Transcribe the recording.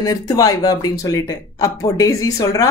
நிறுத்துவா இவ அப்படின்னு சொல்லிட்டு. அப்போ டேசி சொல்றா,